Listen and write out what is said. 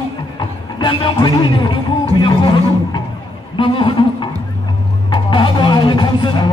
Damben kuɗi ne 5,000 ko 4, 4,000. Babu Ali Kamsila.